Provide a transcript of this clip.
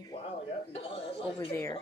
Wow, yeah. Over there.